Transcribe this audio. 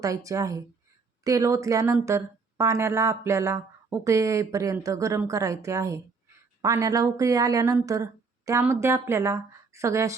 ओतायचे आहे. तेल ओतल्यानंतर पाण्याला आपल्याला उकळी येईपर्यंत गरम करायचे आहे. पाण्याला उकळी आल्यानंतर त्यामध्ये आपल्याला सगळ्या.